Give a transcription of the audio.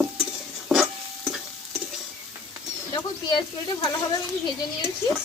দেখো পেঁয়াজ কেটে ভালোভাবে আমি ভেজে নিয়েছি।